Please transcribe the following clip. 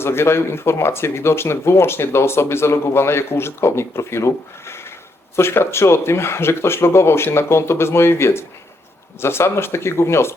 Zawierają informacje widoczne wyłącznie dla osoby zalogowanej jako użytkownik profilu, co świadczy o tym, że ktoś logował się na konto bez mojej wiedzy. Zasadność takiego wniosku.